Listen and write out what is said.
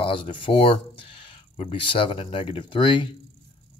Positive 4 would be 7 and negative 3.